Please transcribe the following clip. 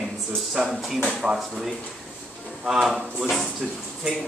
There's 17 approximately, was to take